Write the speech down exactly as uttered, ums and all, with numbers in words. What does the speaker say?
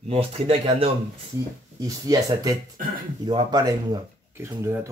Mais on sait très bien qu'un homme, si il se fie à sa tête, il n'aura pas la Emouna. Qu'est-ce qu'on nous donne la